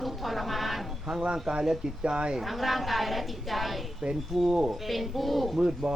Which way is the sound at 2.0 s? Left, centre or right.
Right.